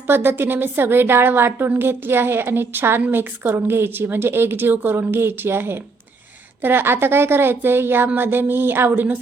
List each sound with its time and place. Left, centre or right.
0.1 s a woman's voice: right